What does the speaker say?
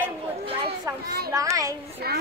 I would like some slime.